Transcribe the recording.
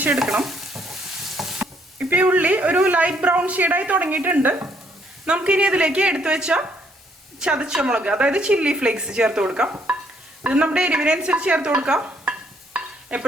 എടുക്കണം. ഇപ്പൊ ഈ ഉള്ളി ഒരു ലൈറ്റ് ബ്രൗൺ ഷെയ്ഡായി തുടങ്ങിയിട്ടുണ്ട്. നമുക്കിനി ഇതിലേക്ക് എടുത്തു വെച്ച ചതച്ച മുളക്, അതായത് ചില്ലി ഫ്ലേക്സ് ചേർത്ത് കൊടുക്കാം. ഇത് നമ്മുടെ എരിവിനനുസരിച്ച് ചേർത്ത് കൊടുക്കാം. എപ്പോഴും.